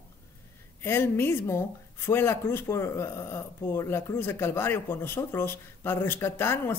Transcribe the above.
Él mismo fue a la cruz por la cruz de Calvario por nosotros para rescatar.